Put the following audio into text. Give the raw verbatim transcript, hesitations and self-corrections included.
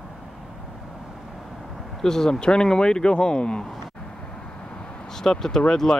Just as I'm turning away to go home. Stopped at the red light.